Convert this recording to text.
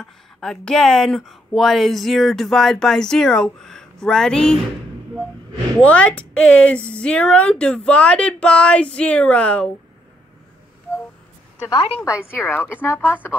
Again, what is 0 divided by 0? Ready? What is 0 divided by 0? Dividing by 0 is not possible.